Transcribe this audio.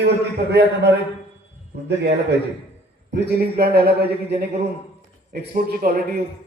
वरती प्रक्रिया करणारे उद्योग यायला पाहिजे, pre chilling plant यायला पाहिजे की जेणेकरून एक्सपोर्टची क्वालिटी.